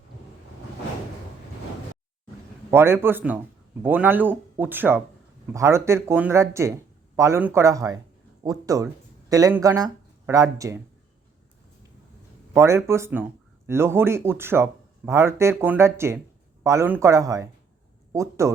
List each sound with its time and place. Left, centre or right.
2.6 s speech: centre
12.5 s speech: centre